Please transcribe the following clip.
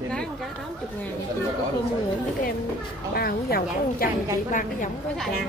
Cá 80 ngàn, chị có cô mua hưởng giúp em ba hũ dầu có 100, chị ba cái giống có.